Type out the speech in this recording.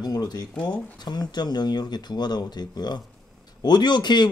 걸로 되어 있고 3.0이 이렇게 두 가닥으로 되어 있고요. 오디오 케이블.